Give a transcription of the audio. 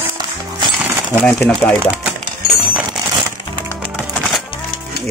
Wala yung pinagkaiba.